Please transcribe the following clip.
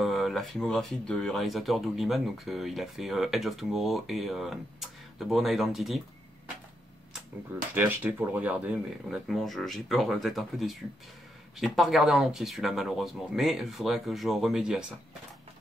La filmographie du réalisateur Doug Liman, donc il a fait Edge of Tomorrow et The Bourne Identity. Donc je l'ai acheté pour le regarder, mais honnêtement j'ai peur d'être un peu déçu. Je l'ai pas regardé en entier celui-là malheureusement, mais il faudrait que je remédie à ça.